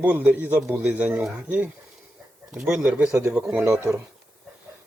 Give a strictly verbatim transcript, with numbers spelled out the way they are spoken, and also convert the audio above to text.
Бойлер і забули за нього. І бойлер висадив акумулятор.